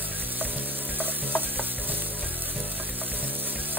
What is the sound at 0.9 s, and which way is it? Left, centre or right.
Stir, left.